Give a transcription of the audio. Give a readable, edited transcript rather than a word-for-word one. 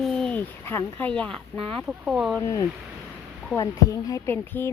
มีถังขยะนะทุกคน ควรทิ้งให้เป็นที่